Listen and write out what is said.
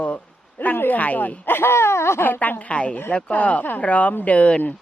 ตั้งไข่ ให้ตั้งไข่แล้วก็พร้อมเดิน